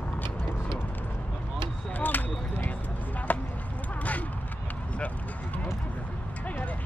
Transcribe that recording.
Oh my God. So. I got it.